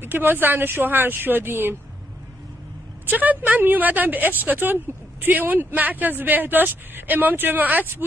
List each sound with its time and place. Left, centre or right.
0.0 s speech: right
3.1 s speech: right